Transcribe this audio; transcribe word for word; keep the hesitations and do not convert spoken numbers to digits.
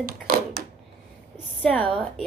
Code. So.